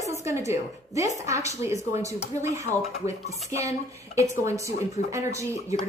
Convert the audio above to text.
This is going to do? This actually is going to really help with the skin. It's going to improve energy. You're going